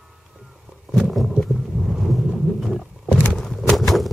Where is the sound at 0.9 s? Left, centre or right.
Centre.